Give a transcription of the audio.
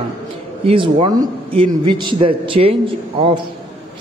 Is one in which the change of